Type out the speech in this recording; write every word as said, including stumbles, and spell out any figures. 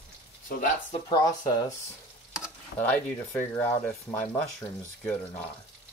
So that's the process that I do to figure out if my mushroom's good or not.